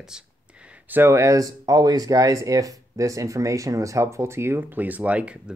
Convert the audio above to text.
So as always, guys, if this information was helpful to you, please like the